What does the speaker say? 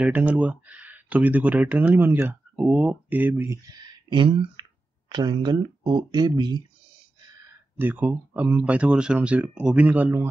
Right angle हुआ, तो अभी देखो राइट एंगल ही बन गया OAB। In triangle OAB देखो अब मैं पाइथागोरस थ्योरम से OB निकाल लूँगा।